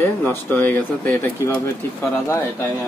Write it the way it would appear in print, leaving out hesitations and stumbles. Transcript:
নষ্ট হয়ে গেছে। তো এটা কিভাবে ঠিক করা যায় এটা আমি।